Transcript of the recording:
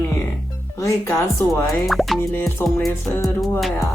เฮ้ย การ์ดสวย มีเลเซอร์ด้วยอ่ะ